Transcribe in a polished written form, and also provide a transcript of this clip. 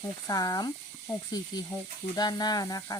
63 64 46 อยู่ด้านหน้านะคะ